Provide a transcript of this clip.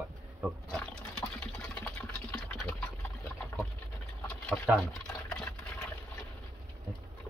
자, 이렇게 갖고 앞단. 네.